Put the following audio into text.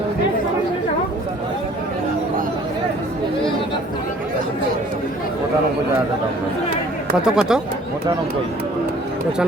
95 টাকা দাম। কত কত? 95।